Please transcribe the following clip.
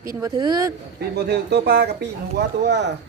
ปิ้นบ่ถึก ปีนบ่ถึกตัวปลากับปีนหัวตัว